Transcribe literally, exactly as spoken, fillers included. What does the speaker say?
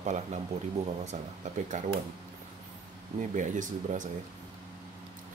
Lah, enam puluh ribu kalau nggak salah, tapi karuan. Ini B aja sih berasa ya.